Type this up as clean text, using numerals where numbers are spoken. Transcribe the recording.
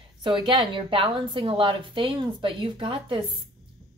So again, you're balancing a lot of things, but you've got this